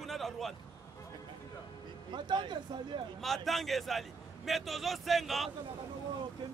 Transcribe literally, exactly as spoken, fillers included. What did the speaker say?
Kuna na Rwanda. Matanga ezali. Matanga ezali, mais tozosenga.